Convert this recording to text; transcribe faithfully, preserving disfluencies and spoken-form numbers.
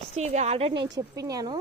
Next ఇవి already నేను చెప్పినాను.